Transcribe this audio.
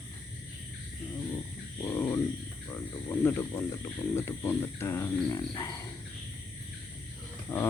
വന്നിട്ട് വന്നിട്ട് വന്നിട്ട് വന്നിട്ട് അങ്ങനെ.